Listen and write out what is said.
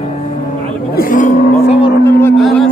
صوروا النبي.